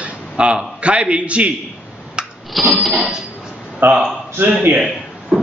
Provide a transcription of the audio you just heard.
啊，开瓶器啊，支点。